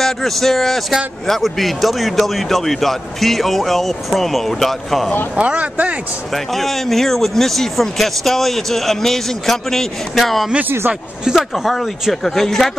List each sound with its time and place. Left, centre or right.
0.0 s speech: centre
5.3 s speech: right
6.3 s speech: centre
11.5 s speech: centre